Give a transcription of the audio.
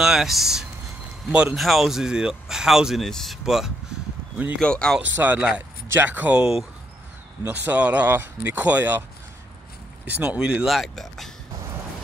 Nice modern housing is, but when you go outside like Jaco, Nosara, Nicoya, it's not really like that.